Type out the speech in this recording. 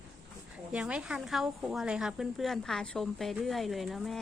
ยังไม่ทันเข้าครัวเลยค่ะ เพื่อนๆ พาชมไปเรื่อยเลยนะแม่